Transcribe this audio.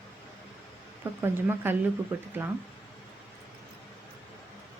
இப்போ கொஞ்சமாக கல் உப்பு போட்டுக்கலாம்.